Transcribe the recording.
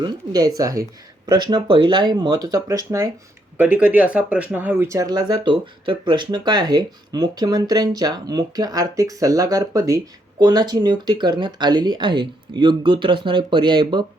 घ्यायचा आहे. प्रश्न पहिला आहे, महत्त्वाचा प्रश्न आहे. कधी कधी असा प्रश्न हा विचारला जातो. तर प्रश्न काय आहे? मुख्यमंत्र्यांच्या मुख्य आर्थिक सल्लागारपदी कोणाची नियुक्ती करण्यात आलेली आहे? योग्य उत्तर असणार आहे पर्याय ब.